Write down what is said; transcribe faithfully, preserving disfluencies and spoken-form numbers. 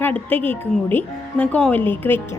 അടുത്ത കേക്കും കൂടി നമുക്ക് ഓവനിലേക്ക് വെക്കാം.